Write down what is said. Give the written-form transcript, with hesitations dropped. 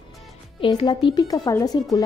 Es la típica falda circular.